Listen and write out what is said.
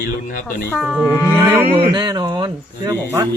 มีลุ้นครับตัวนี้ โอ้โหพี่ให้เวอร์แน่นอนเชื่อผมปะ